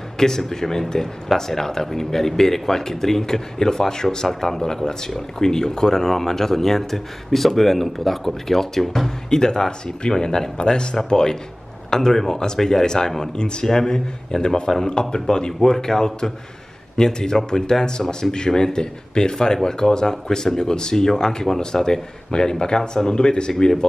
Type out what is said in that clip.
Che semplicemente la serata, quindi magari bere qualche drink, e lo faccio saltando la colazione. Quindi io ancora non ho mangiato niente, mi sto bevendo un po' d'acqua perché è ottimo idratarsi prima di andare in palestra. Poi andremo a svegliare Simon insieme e andremo a fare un upper body workout, niente di troppo intenso, ma semplicemente per fare qualcosa. Questo è il mio consiglio, anche quando state magari in vacanza, non dovete seguire il vostro